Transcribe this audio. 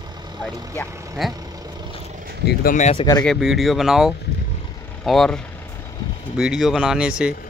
बढ़िया है एकदम। ऐसे करके वीडियो बनाओ और वीडियो बनाने से।